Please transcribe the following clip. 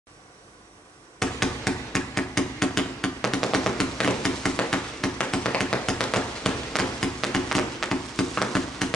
(no speech)